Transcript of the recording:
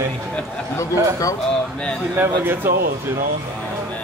You don't go work out? Oh man. He never gets old, you know. Oh man.